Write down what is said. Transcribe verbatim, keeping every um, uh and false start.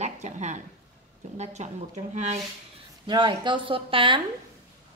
Chẳng hạn. Chúng ta chọn một trong hai. Rồi, câu số tám.